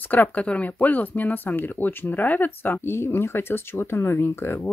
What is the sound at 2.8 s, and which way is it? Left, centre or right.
Speech, left.